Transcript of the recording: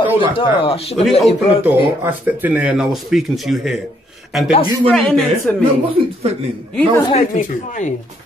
Go like that. When you opened the door, I stepped in there and I was speaking to you here. And then you went in there. To me. No, it wasn't threatening. You even heard me crying.